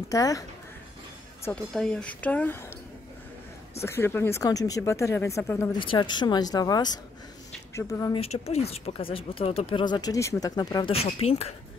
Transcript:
Te. Co tutaj jeszcze? Za chwilę pewnie skończy mi się bateria, więc na pewno będę chciała trzymać dla Was, żeby Wam jeszcze później coś pokazać, bo to dopiero zaczęliśmy tak naprawdę shopping.